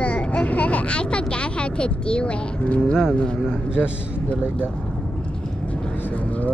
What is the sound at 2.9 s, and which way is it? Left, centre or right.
Speech, centre.